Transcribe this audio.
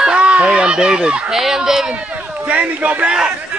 Hey, I'm David. Hey, I'm David. Danny, go back!